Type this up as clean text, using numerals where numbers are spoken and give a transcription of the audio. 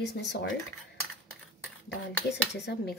इसमें सॉल्ट डाल के अच्छे से मिक्स।